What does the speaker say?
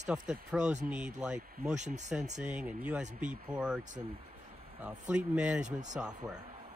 Stuff that pros need, like motion sensing and USB ports and fleet management software.